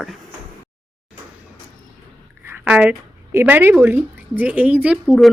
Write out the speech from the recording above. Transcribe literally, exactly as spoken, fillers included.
আর এবারে বলি যে এই যে পুরনো।